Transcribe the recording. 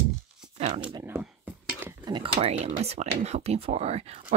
I don't even know. An aquarium is what I'm hoping for. Or